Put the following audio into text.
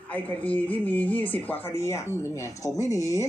ไอ้คดีที่มี 20 กว่าคดีอ่ะ เป็นไง ผมไม่หนี